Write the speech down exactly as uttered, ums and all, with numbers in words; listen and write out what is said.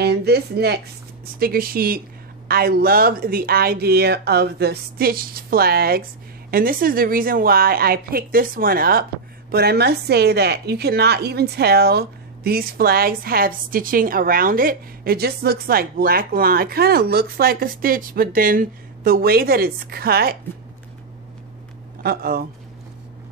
And this next sticker sheet, I love the idea of the stitched flags. And this is the reason why I picked this one up. But I must say that you cannot even tell these flags have stitching around it. It just looks like black line. It kind of looks like a stitch, but then the way that it's cut, uh-oh.